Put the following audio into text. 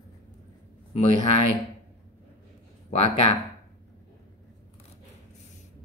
12 quả cam.